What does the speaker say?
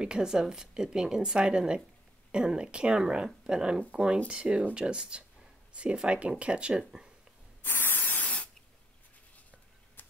Because of it being inside and the camera, but I'm going to just see if I can catch it.